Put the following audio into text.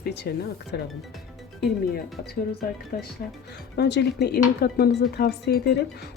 İçerine aktaralım. İrmiği atıyoruz arkadaşlar. Öncelikle irmik atmanızı tavsiye ederim.